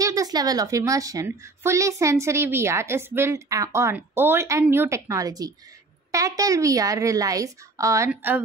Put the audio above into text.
Achieve this level of immersion, fully sensory VR is built on old and new technology. Tactile VR relies on a